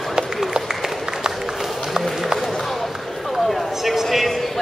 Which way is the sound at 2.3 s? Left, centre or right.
Centre.